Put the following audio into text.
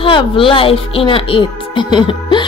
Have life in it.